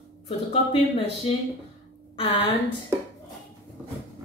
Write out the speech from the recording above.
Photocopying machine and.